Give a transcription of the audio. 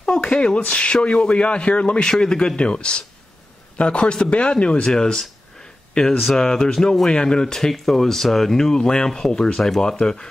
Okay, let's show you what we got here. Let me show you the good news. Now, of course, the bad news is there's no way I'm going to take those new lamp holders I bought, the